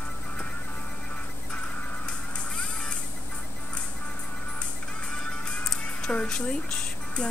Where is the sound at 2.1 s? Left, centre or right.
Left.